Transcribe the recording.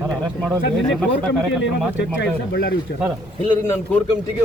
ಇಲ್ಲ ರೀ, ನಾನು ಕೋರ್ ಕಮಿಟಿಗೆ.